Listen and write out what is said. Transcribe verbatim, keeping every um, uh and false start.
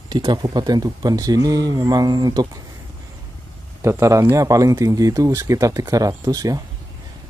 Di Kabupaten Tuban di sini memang untuk datarannya paling tinggi itu sekitar tiga ratus ya.